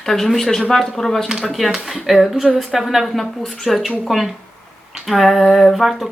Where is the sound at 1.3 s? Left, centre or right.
Centre.